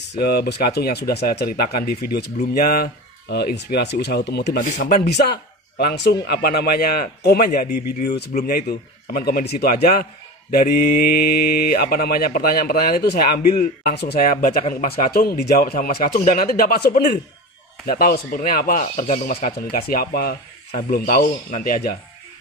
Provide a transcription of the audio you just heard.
Bos Kacung yang sudah saya ceritakan di video sebelumnya, inspirasi usaha otomotif, nanti sampean bisa langsung apa namanya komen ya di video sebelumnya itu. Sampean komen di situ aja. Dari apa namanya pertanyaan-pertanyaan itu saya ambil, langsung saya bacakan ke Mas Kacung, dijawab sama Mas Kacung, dan nanti dapat souvenir. Nggak tahu sebenarnya apa, tergantung Mas Kacung dikasih apa, saya belum tahu, nanti aja.